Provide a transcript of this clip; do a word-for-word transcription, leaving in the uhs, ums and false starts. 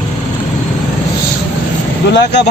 दूल्हा का।